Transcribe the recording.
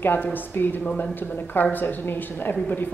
Gathers speed and momentum and it carves out a niche and everybody